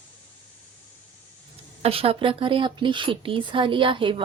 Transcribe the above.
अशा प्रकारे आपली शिटी झाली आहे.